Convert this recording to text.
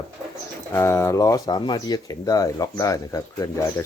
ล้อสามารถที่จะเข็นได้ล็อกได้นะครับ เคลื่อนย้ายได้